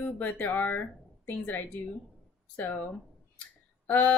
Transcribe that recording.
But there are things that I do. So,